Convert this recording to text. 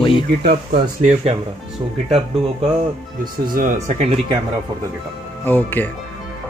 GitUp का slave camera. So GitUp Duo का this is a secondary camera for the GitUp. Okay.